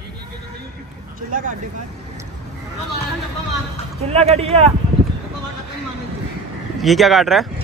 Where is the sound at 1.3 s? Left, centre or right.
Right.